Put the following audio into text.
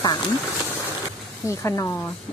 3 มีคนอ